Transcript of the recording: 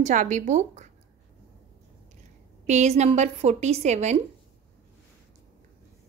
Punjabi book, page number 47.